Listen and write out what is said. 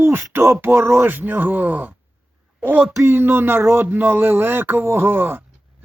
Пусто порожнього, опійно народно-лелекового.